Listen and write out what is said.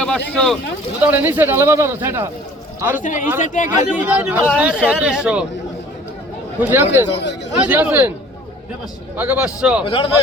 500 জুতাটা নিচে ডালে বাজার সেটা আর 200 200। খুশি আছেন? খুশি আছেন? পাকা 500।